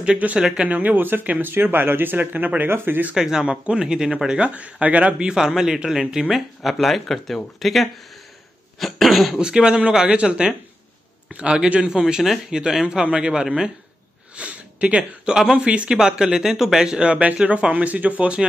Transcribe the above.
Subject जो select करने होंगे वो सिर्फ केमिस्ट्री और बायोलॉजी सेलेक्ट करना पड़ेगा, फिजिक्स का एग्जाम आपको नहीं देना पड़ेगा अगर आप B pharma lateral entry में अप्लाई करते हो, ठीक है। उसके बाद हम लोग आगे चलते हैं। आगे जो इन्फॉर्मेशन है ये तो एम फार्मा के बारे में, ठीक है। तो अब हम फीस की बात कर लेते हैं। तो bachelor of pharmacy जो फर्स्ट